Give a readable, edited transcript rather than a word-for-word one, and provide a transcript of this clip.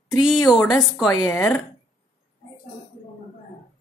3யோட square.